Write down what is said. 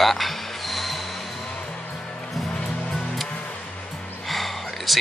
That. It's